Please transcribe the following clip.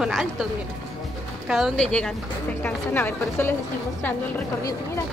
Son altos, miren. Acá donde llegan, se alcanzan a ver, por eso les estoy mostrando el recorrido. Mira.